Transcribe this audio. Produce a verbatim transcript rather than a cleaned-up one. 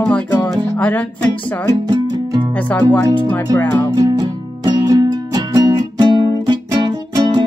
My God, I don't think so, as I wiped my brow.